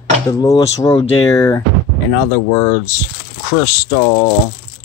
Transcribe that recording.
The Louis Roederer, in other words, Cristal.